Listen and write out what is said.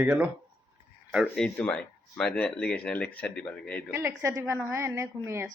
গেলো। আৰু এইটো মাই লিখিছে, লেকচাৰ দিবা লাগে এইটো। লেকচাৰ দিবা নহয়, এনে ঘুমি আছো।